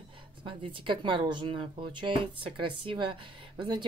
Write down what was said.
Смотрите, как мороженое получается, красивое. Вы знаете,